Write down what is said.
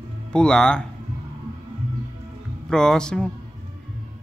Pular. Próximo.